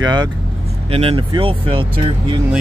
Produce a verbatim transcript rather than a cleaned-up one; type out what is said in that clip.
Jug. And then the fuel filter, you can leave.